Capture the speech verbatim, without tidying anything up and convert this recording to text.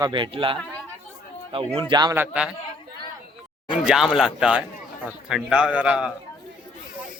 भेटला. आता ऊन जाम लागताय, ऊन जाम लागताय. थंडा जरा.